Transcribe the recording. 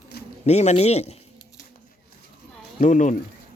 นี่มานี่ นู่นนู่น